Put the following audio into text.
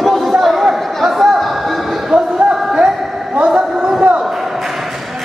Close it up here. Close up. Close it up, okay? Close up your window.